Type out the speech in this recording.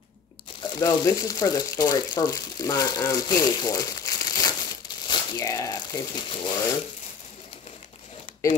Though this is for the storage for my panty drawer. Yeah, panty drawer. And